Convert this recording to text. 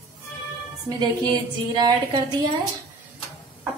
इसमें देखिए जीरा ऐड कर दिया है। अब